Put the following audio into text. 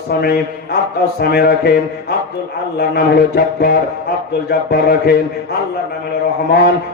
সামি, আব্দুল সামি রাখেন। আব্দুল আল্লাহর নাম হলো জব্বার, আব্দুল জব্বার রাখেন। আল্লাহর নাম হলো রহমান।